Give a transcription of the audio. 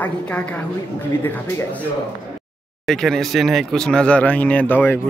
आगे का का हुई उकी भी दिखाते गाइस। एखाने सीन है कुछ नजारा हिने दवाई।